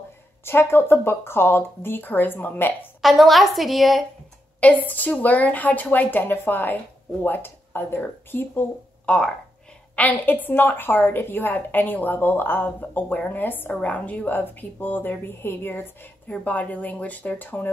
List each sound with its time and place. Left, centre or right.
0.5 s speech: left
3.0 s a woman's voice: centre
4.8 s speech: left
9.0 s speech: left
9.9 s speech: left
16.3 s speech: left